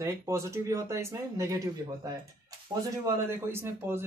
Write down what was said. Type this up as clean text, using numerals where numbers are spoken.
एक पॉजिटिव भी होता है, इसमें नेगेटिव भी होता है। पॉजिटिव वाला देखो, इसमें।